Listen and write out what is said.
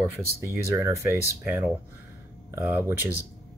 Or if it's the user interface panel, which is